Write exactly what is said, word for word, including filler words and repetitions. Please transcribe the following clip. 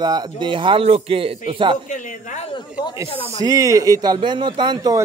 Dejar lo que, o sea, lo que le da el toque a la sí, y tal vez no tanto.